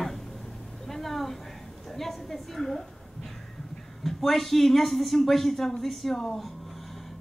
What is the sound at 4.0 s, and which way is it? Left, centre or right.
Speech, centre.